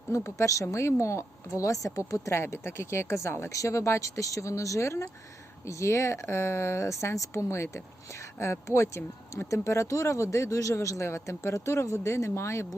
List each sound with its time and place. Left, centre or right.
0.3 s speech: left
3.5 s speech: left